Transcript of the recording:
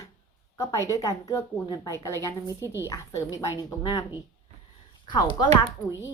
ก็ไปด้วยกันเกื้อกูลกันไปกัลยาณมิตรที่ดีอ่ะเสริมอีกใบหนึ่งตรงหน้าพอดี เขาก็รักอุ๊ย